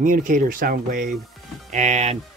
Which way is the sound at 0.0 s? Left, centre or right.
Right.